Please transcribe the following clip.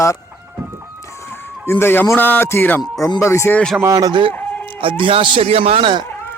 இந்த யமுனா தீரம் ரொம்ப விசேஷமானது, அத்தியாச்சரியமான.